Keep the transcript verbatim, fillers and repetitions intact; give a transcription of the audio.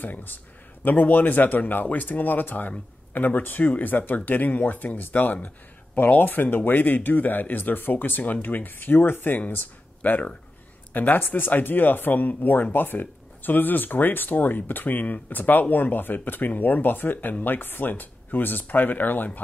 Things. Number one is that they're not wasting a lot of time. And number two is that they're getting more things done. But often the way they do that is they're focusing on doing fewer things better. And that's this idea from Warren Buffett. So there's this great story between, it's about Warren Buffett, between Warren Buffett and Mike Flint, who is his private airline pilot.